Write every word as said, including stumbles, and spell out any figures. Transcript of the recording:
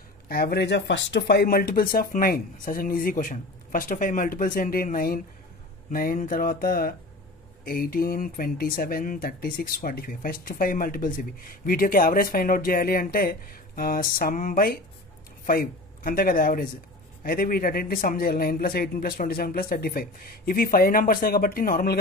Average of first five multiples of nine. Such an easy question. First five multiples ఏంటి? Nine, nine తర్వాత eighteen, twenty seven, thirty six, forty five. First five multiples ఇవి. వీటి యొక్క average find out చేయాలి అంటే some by five అంతే కదా average. అయితే వీటన్నింటిని సమ్ చేయాలి. Nine plus eighteen plus twenty seven plus thirty five. ఇవి ఫైవ్ నెంబర్సే కాబట్టి నార్మల్గా.